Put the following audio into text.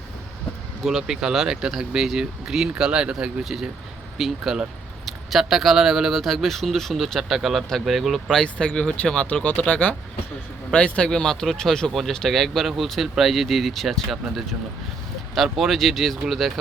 গোলাপি কালার, একটা থাকবে এই যে গ্রিন কালার, এটা থাকবে হচ্ছে যে পিঙ্ক কালার। চারটা কালার অ্যাভেলেবেল থাকবে, সুন্দর সুন্দর চারটা কালার থাকবে। এগুলো প্রাইস থাকবে হচ্ছে মাত্র কত টাকা? প্রাইস থাকবে মাত্র 650 টাকা। একবারে হোলসেল প্রাইজে দিয়ে দিচ্ছি আজকে আপনাদের জন্য। তারপরে যে ড্রেসগুলো দেখা।